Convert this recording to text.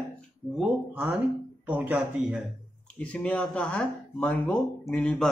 वो हानि पहुंचाती है। इसमें आता है मैंगो मिलीबग।